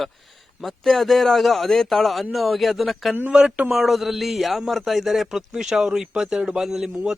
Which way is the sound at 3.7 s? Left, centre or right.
Centre.